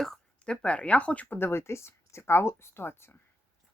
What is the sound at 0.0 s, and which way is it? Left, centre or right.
A woman's voice, centre.